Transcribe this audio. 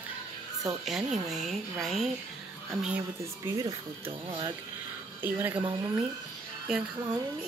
So anyway, right? I'm here with this beautiful dog. You wanna come home with me? You wanna come home with me?